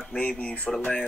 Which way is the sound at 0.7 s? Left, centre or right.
Centre.